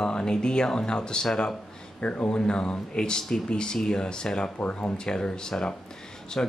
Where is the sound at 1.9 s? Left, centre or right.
Left.